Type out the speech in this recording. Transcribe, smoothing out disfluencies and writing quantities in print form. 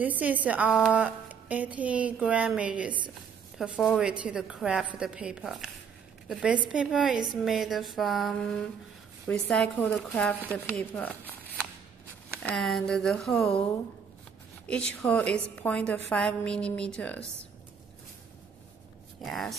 This is our 80 gramages perforated craft paper. The base paper is made from recycled craft paper, and the hole, each hole is 0.5 millimeters. Yes.